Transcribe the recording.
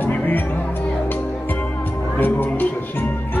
Mi vida de dulces.